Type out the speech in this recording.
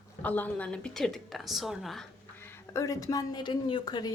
Alanlarını bitirdikten sonra öğretmenlerin yukarıya